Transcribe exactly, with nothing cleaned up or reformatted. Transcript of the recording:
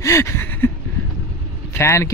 Fan.